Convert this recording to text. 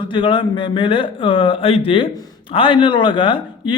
ಮೇಲೆ ಐತಿ. ಆ ಹಿನ್ನೆಲೆ ಒಳಗೆ ಈ.